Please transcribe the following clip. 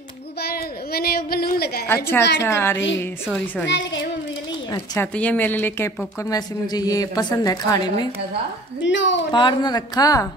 गुब्बारा मैंने बलून लगाया। अच्छा, अरे सॉरी सॉरी। मैं लगाई मम्मी के लिए। अच्छा, तो ये मेरे लिए लेके पॉपकॉर्न, वैसे मुझे ये पसंद है खाने में। नो। पार ना रखा।